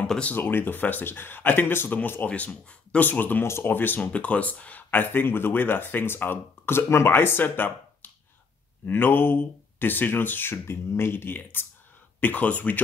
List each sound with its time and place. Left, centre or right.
0.0 s speech: centre
0.4 s speech: left
2.2 s speech: centre
4.0 s speech: centre